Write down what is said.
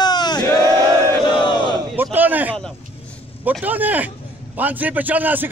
भुट्टो ने फांसी पे चढ़ना।